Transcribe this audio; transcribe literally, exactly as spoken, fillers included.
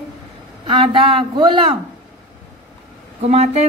आधा गोला घुमाते।